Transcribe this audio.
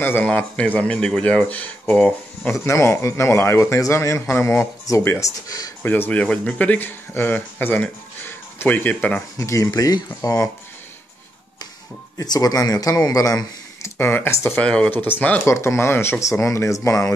Ezen nézem mindig ugye, hogy nem a live-ot nézem én, hanem az OBS-t, hogy az ugye hogy működik. Ezen folyik éppen a gameplay. Itt szokott lenni a telón velem. Ezt a fejhallgatót, ezt már akartam már nagyon sokszor mondani, ez banálos.